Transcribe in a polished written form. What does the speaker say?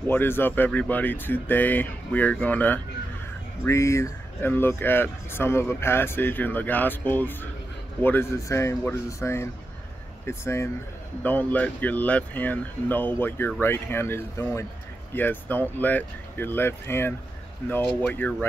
What is up, everybody? Today we are going to read and look at some of a passage in the Gospels. What is it saying? What is it saying? It's saying, don't let your left hand know what your right hand is doing. Yes, don't let your left hand know what your right